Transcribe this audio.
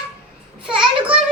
Fan.